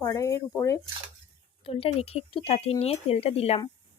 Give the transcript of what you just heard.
কড়াইয়ের উপরে বোতলটা রেখে একটু তাতিয়ে নিয়ে তেলটা দিলাম।